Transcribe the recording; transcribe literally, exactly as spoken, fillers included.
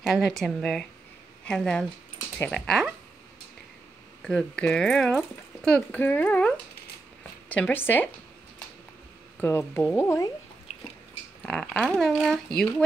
Hello, Timber. Hello, Taylor. Ah. Good girl. Good girl. Timber, sit. Good boy. Ah, ah, Lola. You.